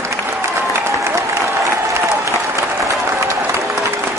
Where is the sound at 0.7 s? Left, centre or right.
Right.